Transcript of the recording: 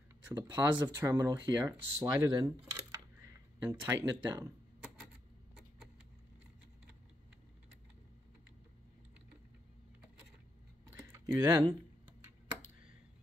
To the positive terminal here, slide it in and tighten it down. You then